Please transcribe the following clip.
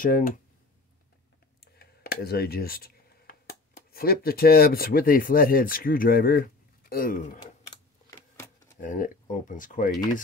As I just flip the tabs with a flathead screwdriver. Oh, and it opens quite easily.